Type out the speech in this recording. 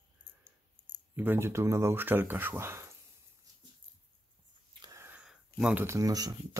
I będzie tu nowa uszczelka szła. Mam tu ten nóż.